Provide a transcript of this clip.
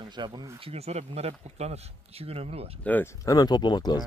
Ya bunun 2 gün sonra bunlar hep kurtlanır. 2 gün ömrü var. Evet. Hemen toplamak lazım.